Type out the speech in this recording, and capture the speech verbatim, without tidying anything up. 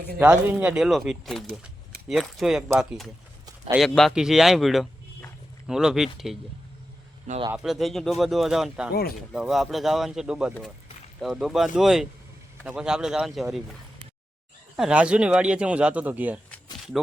રાજુ અહીંયા ડેલો ફિટ થઈ ગયો. એક છો, એક બાકી છે. આ એક બાકી છે, અહીં પીડ્યો, ઓલો ફિટ થઈ ગયો. ને હવે આપણે થઈ ગયું ડોબા દોવા જવાનું ટાણ. એટલે હવે આપણે જવાનું છે ડોબા દોવા. તો ડોબા દોઈ ને પછી આપણે જવાનું છે હરિપુર. રાજુની વાડીએથી હું જાતો હતો ઘેર.